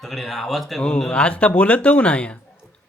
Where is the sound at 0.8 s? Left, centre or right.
Centre.